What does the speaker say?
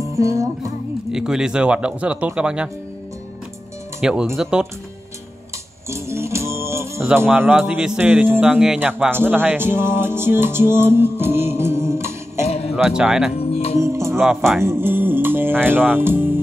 Equalizer hoạt động rất là tốt các bác nhá. Hiệu ứng rất tốt. Dòng loa JVC thì chúng ta nghe nhạc vàng rất là hay. Loa trái này, loa phải, hai loa.